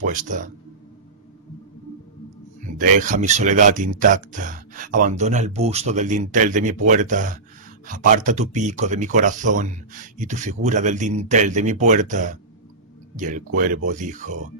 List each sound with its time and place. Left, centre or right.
0.0 s speech: right
2.8 s speech: right